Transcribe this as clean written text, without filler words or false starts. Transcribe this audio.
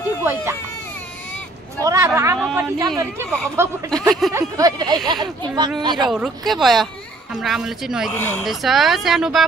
छोराहरू आमापट्टि जाँदाखेरि के भएको? रुई र हुरुक्कै भयो। हाम्रो आमाले चाहिँ नुहाइदिनु हुँदैछ सानो बाबु।